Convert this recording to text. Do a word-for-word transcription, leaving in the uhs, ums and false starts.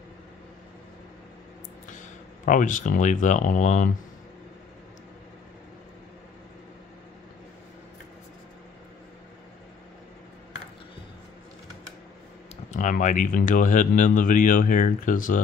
Probably just gonna leave that one alone. I might even go ahead and end the video here 'cause, uh,